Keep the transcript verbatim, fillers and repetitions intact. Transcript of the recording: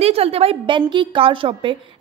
चलते भाई बेन की कार शॉप पे।